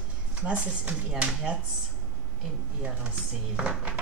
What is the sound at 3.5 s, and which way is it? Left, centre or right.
Speech, right.